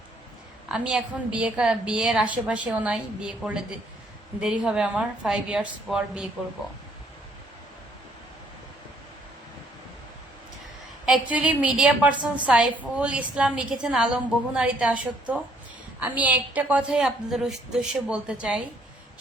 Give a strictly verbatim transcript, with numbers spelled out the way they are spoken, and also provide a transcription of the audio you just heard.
আমি এখন বিয়ে বিয়ের আশেপাশেও নাই, বিয়ে করলে দেরি হবে আমার, ফাইভ ইয়ার্স পর বিয়ে করব। Actually media person Saiful Islam লিখেছেন আলম বহু নারীতে আসক্ত। আমি একটা কথাই আপনাদের উদ্দেশ্যে বলতে চাই।